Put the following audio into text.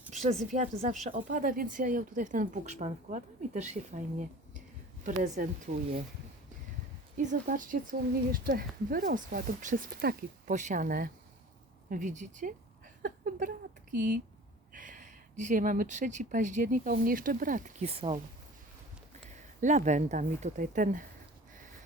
Przez wiatr zawsze opada, więc ja ją tutaj w ten bukszpan wkładam i też się fajnie prezentuje. I zobaczcie, co u mnie jeszcze wyrosła. To przez ptaki posiane. Widzicie? Bratki. Dzisiaj mamy 3 października, u mnie jeszcze bratki są. Lawenda mi tutaj ten.